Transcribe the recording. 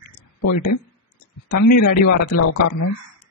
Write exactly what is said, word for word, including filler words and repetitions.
போயிட்டு தண்ணீர் அடிவாரத்தில் உட்காரணும்.